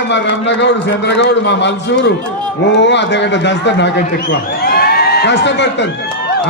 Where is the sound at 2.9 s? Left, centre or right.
Left.